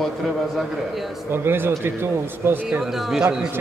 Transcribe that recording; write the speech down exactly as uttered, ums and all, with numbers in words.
Treba zagrejati. Organizovati tu sportske takmičenja.